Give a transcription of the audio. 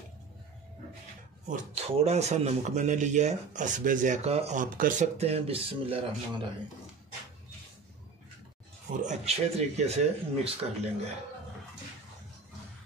और थोड़ा सा नमक मैंने लिया है, हस्बे ज़ायका आप कर सकते हैं। बिस्मिल्लाहिर्रहमानिर्रहीम। और अच्छे तरीके से मिक्स कर लेंगे।